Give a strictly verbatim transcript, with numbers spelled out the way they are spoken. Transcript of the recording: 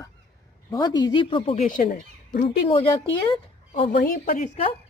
बहुत easy propagation है, routing हो जाती है और वहीं पर इसका।